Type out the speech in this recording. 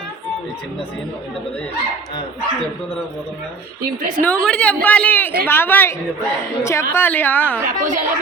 ఈ చిన్న సీన్ ఇంత పెద్ద చేసిన చెప్తుందరా పోతుందా? నువ్వు కూడా చెప్పాలి బాబాయ్, చెప్పాలి. ప్రపోజల్.